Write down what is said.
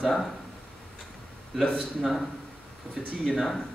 Løftene, profetiene.